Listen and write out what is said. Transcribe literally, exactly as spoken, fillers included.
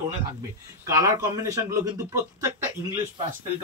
টোনে থাকবে। Colour combination গুলো কিন্তু প্রত্যেকটা ইংলিশ প্যাস্টেল।